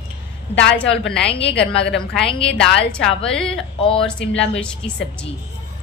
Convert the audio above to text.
दाल चावल बनाएंगे, गर्मा गर्म खाएंगे, दाल चावल और शिमला मिर्च की सब्जी।